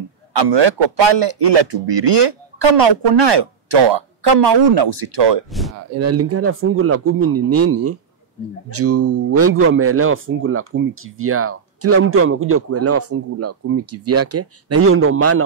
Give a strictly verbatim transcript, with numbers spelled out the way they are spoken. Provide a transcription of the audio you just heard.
Amewekwa pale ila tubirie, kama uko nayo toa, kama una usitoe. Ah, inalingana fungu la kumi ni nini, juu wengi wameelewa fungu la kumi kivyao. Kila mtu amekuja kuelewa fungu la kumi kivyake, na hiyo ndo maana.